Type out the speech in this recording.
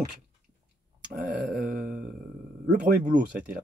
Donc, le premier boulot, ça a été la